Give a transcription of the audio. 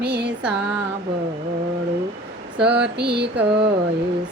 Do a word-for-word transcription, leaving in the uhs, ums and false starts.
સાંભળો. સતી કહે.